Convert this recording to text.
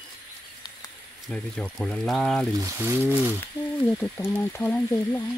Đây bây giờ cổ la la lên chứ. Giờ tụi tụi mà thò lên dây lo.